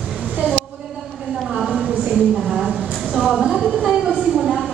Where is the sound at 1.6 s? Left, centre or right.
Centre.